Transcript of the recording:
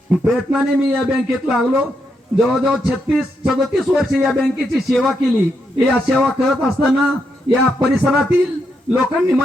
प्रयत्नाने मी या बँकेत लागलो. जवळजवळ 36-37 वर्ष या बँकेची सेवा केली. या सेवा करत असताना या परिसरातील लोकांनी.